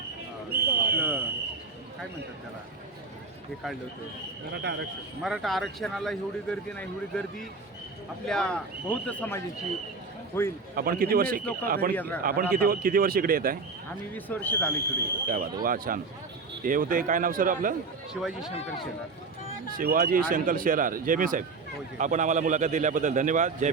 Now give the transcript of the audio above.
आपलं काय म्हणतात त्याला, हे काढलं होतं. मराठा आरक्षण. मराठा आरक्षणाला एवढी गर्दी नाही, एवढी गर्दी आपल्या बौद्ध समाजाची होईल. आपण किती वर्ष निम्मेच लोकं घरी आपण किती वर्ष इकडे येत आहे? आम्ही 20 वर्ष झाले इकडे. क्या बात, वा छान. हे होते, काय नाव सर आपलं? शिवाजी शंकर शेलार. शिवाजी शंकर शेलार. जय भीम साहेब. हो, जय. आपण आम्हाला मुलाखत दिल्याबद्दल धन्यवाद. जय.